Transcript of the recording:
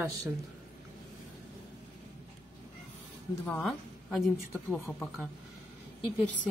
Russian. Два. Один что-то плохо пока. И персия.